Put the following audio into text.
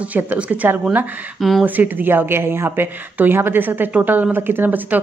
उसके 4 गुना सीट दिया गया है यहाँ पे। तो यहाँ पे देख सकते हैं टोटल मतलब कितने बच्चे, तो।